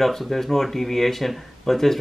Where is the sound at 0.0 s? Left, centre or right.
Centre.